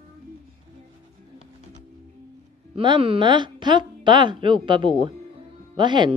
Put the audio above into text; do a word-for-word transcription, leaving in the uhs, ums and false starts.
Mamma, pappa, ropar Bo. Vad händer?